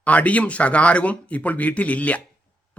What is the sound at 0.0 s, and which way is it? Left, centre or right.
Speech, left.